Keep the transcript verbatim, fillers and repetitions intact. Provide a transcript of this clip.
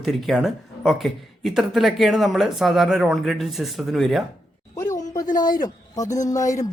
കൊടുത്തിരിക്കുകയാണ്. ഓക്കെ, ഇത്തരത്തിലൊക്കെയാണ് നമ്മൾ സാധാരണ ഒരു ഓൺ ഗ്രിഡ് സിസ്റ്റത്തിന് വരിക. ഒരു ഒമ്പതിനായിരം പതിനൊന്നായിരം.